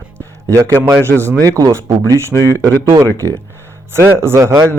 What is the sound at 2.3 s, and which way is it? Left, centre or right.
Speech, left.